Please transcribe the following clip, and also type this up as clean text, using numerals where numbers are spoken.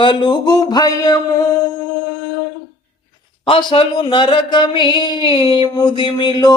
కలుగు భయము. అసలు నరకమే ముదిమిలో.